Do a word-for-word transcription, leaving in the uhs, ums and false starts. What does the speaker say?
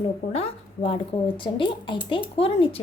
కూడా వాడుకోవచ్చండి. అయితే కూరని.